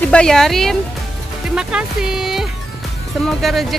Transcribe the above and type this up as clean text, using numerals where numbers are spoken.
Dibayarin. Terima kasih. Semoga rezeki.